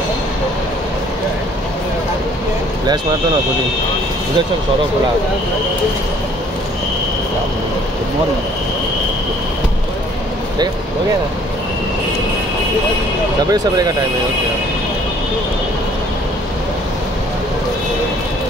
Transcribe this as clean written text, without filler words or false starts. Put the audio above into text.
Flash मारतो ना खुद ही। उधर चल, सौरभ खुला। Good morning. ठीक है, हो गया ना? सवेरे सवेरे का टाइम है। ओके।